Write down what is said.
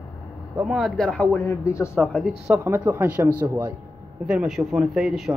فما أقدر احولهن بذيك الصفحة، ذيك الصفحة ما تلوحن شمس هواي. مثل ما تشوفون الثيل شلون.